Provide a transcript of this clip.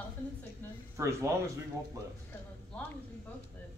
Health and in sickness. For as long as we both live. For as long as we both live.